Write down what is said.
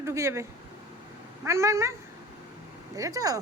ঢুকে যাবে। মার মার মার, দেখেছো?